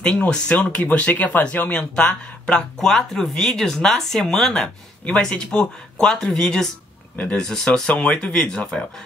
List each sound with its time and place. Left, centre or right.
0.0 s speech: centre